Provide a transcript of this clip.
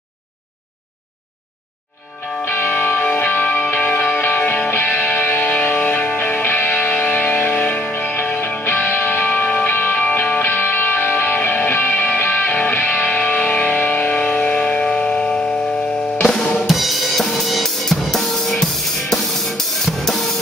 (no speech)